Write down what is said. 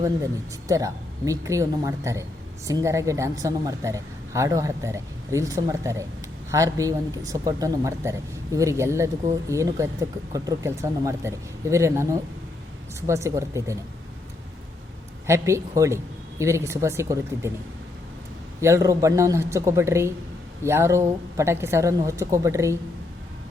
ವಂದನೆ ಚಿತ್ತರ ಮಿಮಿಕ್ರಿಯನ್ನು ಮಾಡ್ತಾರೆ, ಸಿಂಗರಾಗಿ ಡ್ಯಾನ್ಸನ್ನು ಮಾಡ್ತಾರೆ, ಹಾಡು ಹಾಡ್ತಾರೆ, ರೀಲ್ಸು ಮಾಡ್ತಾರೆ, RB ಒಂದು ಸಪೋರ್ಟನ್ನು ಮಾಡ್ತಾರೆ. ಇವರಿಗೆಲ್ಲದಕ್ಕೂ ಏನು ಕೊಟ್ಟರು ಕೆಲಸವನ್ನು ಮಾಡ್ತಾರೆ. ಇವರಿಗೆ ನಾನು ಶುಭಾಶಯ ಕೋರುತ್ತಿದ್ದೇನೆ. ಹ್ಯಾಪಿ ಹೋಳಿ. ಇವರಿಗೆ ಶುಭಾಶಯ ಕೋರುತ್ತಿದ್ದೇನೆ. ಎಲ್ಲರೂ ಬಣ್ಣವನ್ನು ಹಚ್ಚಿಕೊಬೇಡ್ರಿ, ಯಾರೂ ಪಟಾಕಿ ಸರನ್ನು ಹಚ್ಚಿಕೊಬೇಡ್ರಿ.